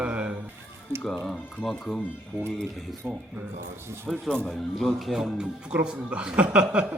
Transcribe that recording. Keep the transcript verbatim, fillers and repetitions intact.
그러니까 그만큼 고객에 대해서 네. 철저한 관리 이렇게 하는 부끄럽습니다.